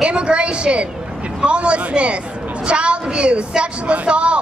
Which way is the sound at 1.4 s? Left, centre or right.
Right.